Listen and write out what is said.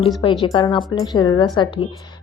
पाहिजे, कारण आपल्या शरीरासाठी.